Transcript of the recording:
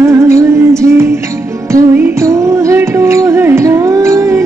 उलझे, कोई टोह टोह ना।